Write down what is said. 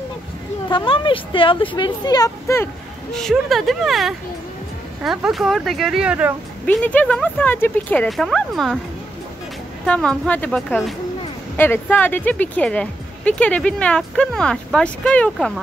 Tamam işte, alışverişi yaptık. Şurada değil mi? Ha, bak orada görüyorum. Bineceğiz ama sadece bir kere, tamam mı? Tamam, hadi bakalım. Evet, sadece bir kere. Bir kere binme hakkın var. Başka yok ama.